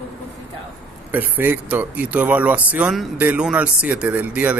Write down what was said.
Complicado. Perfecto. ¿Y tu evaluación del 1 al 7 del día de